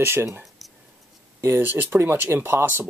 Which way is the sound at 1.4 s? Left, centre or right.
Right.